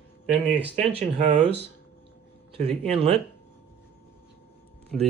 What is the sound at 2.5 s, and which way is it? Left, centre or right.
Speech, centre.